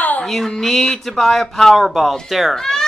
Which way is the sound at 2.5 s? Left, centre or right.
Centre.